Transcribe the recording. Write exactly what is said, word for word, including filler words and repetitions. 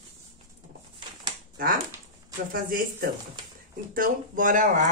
Tá? Pra fazer a estampa. Então, bora lá.